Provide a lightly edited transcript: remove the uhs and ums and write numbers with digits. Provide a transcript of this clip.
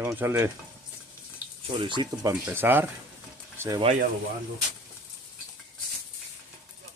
Vamos a echarle choricito para empezar. Se vaya adobando.